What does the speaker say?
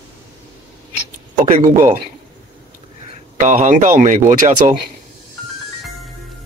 OK Google，导航到美国加州。